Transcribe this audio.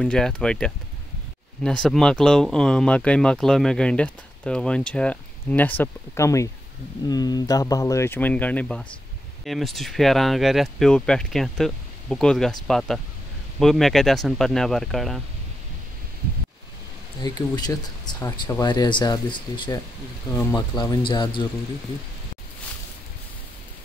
کُنہِ جایہِ اَتھ ؤٹِتھ۔ نٮ۪صٕف مۄکلٲو، مکٲے مۄکلٲو مےٚ گٔنٛڈِتھ، تہٕ وۄنۍ چھےٚ نٮ۪صٕف کَمٕے، 10-12 لٲج چھِ وۄنۍ گنٛڈنہِ بَس۔ أمِس تہِ چھُ پھیران، اگر یَتھ پیوٚو پٮ۪ٹھٕ کینٛہہ تہٕ بہٕ کوٚت گژھٕ پَتہٕ، مےٚ کَتہِ آسَن پَتہٕ نٮ۪بَر کَڑان۔ تُہۍ ہیٚکِو وٕچھِتھ، ژھَٹھ چھےٚ واریاہ زیادٕ، اس لیے چھےٚ یہِ کٲم مۄکلاوٕنۍ زیادٕ ضروٗری۔